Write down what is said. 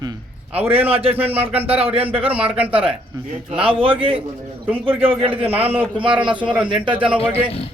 ಅವ್ರೇನು ಅಡ್ಜಸ್ಟ್ಮೆಂಟ್ ಮಾಡ್ಕೊಂತಾರೆ, ಅವ್ರು ಏನು ಬೇಕಾದ್ರೂ ಮಾಡ್ಕೊಂತಾರೆ. ನಾವು ಹೋಗಿ ತುಮಕೂರಿಗೆ ಹೋಗಿ ಹೇಳಿದ್ವಿ. ನಾನು, ಕುಮಾರಣ್ಣ, ಸುಮಾರು ಒಂದು 8 ಜನ ಹೋಗಿ.